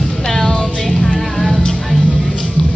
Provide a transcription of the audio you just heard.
Bell, they have.